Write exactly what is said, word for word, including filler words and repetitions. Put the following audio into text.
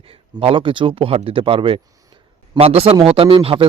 ভালো কিছু উপহার দিতে পারবে। মাদ্রাসার মোহতামিম হাফেজ।